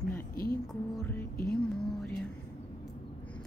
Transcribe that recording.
И горы, и море.